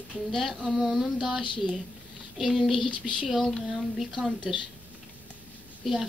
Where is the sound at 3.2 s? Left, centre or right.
Centre.